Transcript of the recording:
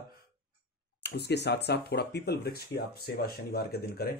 उसके साथ साथ थोड़ा पीपल वृक्ष की आप सेवा शनिवार के दिन करें।